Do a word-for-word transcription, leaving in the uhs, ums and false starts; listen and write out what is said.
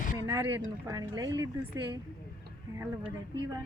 મેં નારિયેળનું પાણી લઈ લીધું છે. હાલો બધા પીવા.